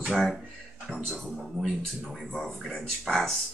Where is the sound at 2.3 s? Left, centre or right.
Centre.